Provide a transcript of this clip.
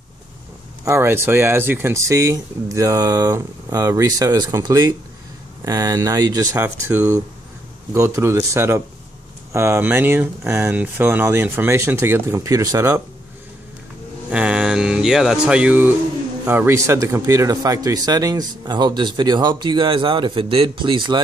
Alright, so yeah, as you can see, the reset is complete, and now you just have to go through the setup menu and fill in all the information to get the computer set up. And yeah, that's how you reset the computer to factory settings. I hope this video helped you guys out. If it did, please like.